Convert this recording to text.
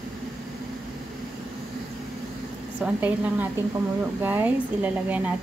So, antayin lang natin kumulo guys. Ilalagay natin.